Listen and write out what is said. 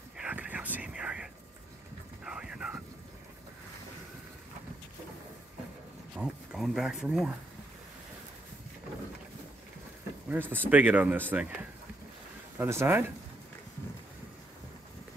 You're not gonna come see me, are you? No, you're not. Oh, going back for more. Where's the spigot on this thing? Other side?